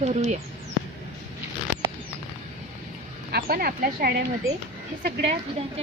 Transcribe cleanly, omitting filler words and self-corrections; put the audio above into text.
भरूया. आपण आपल्या शाळेमध्ये हे सगळ्या दुधाच्या.